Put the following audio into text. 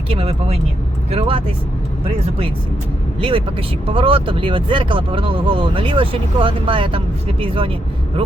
Якими ви повинні керуватись при зупинці. Лівий показчик повороту, ліве дзеркало, повернули голову наліво, що нікого немає там в сліпій зоні.